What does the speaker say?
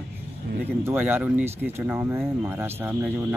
लेकिन 2019 के चुनाव में महाराज साहब ने जो